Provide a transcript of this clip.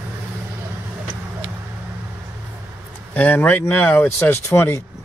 And right now it says 20.